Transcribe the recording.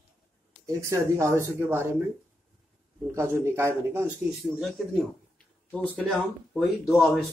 एक से अधिक आवेशों के बारे में उनका जो निकाय बनेगा उसकी ऊर्जा कितनी होगी। तो उसके लिए हम कोई दो आवेश।